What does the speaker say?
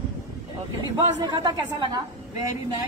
Okay, big boss देखा था, कैसा लगा? Very nice.